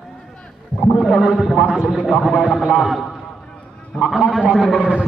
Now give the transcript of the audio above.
Akan.